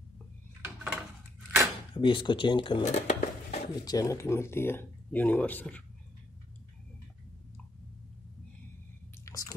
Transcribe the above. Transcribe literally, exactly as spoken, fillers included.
अभी इसको चेंज करना है। ये चाइना की मिलती है यूनिवर्सल। इसको।